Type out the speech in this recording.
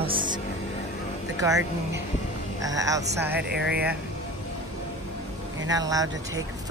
The garden outside area. You're not allowed to take